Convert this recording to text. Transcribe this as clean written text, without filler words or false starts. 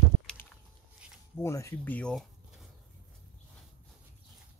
Bună și bio.